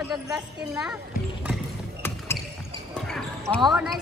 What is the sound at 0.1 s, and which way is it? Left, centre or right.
Speech, centre.